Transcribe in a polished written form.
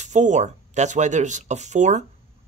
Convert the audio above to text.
4. That's why there's a 4.